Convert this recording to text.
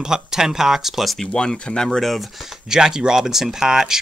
10 packs plus the one commemorative Jackie Robinson patch.